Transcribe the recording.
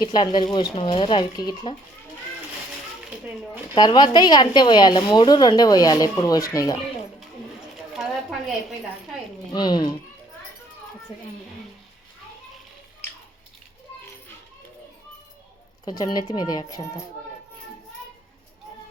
ఇట్లా అందరికి పోసినావు కదా రవికి ఇట్లా. తర్వాత ఇక అంతే పోయాలి, మూడు రెండే పోయాలి ఎప్పుడు పోసినా ఇక. కొంచెం నెత్తి మీద అక్షంత.